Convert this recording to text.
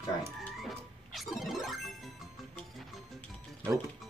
Alright. Nope.